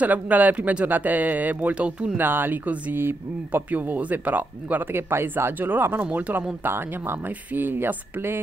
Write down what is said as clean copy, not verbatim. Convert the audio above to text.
Una delle prime giornate molto autunnali, così un po' piovose, però guardate che paesaggio. Loro amano molto la montagna, mamma e figlia, splendida.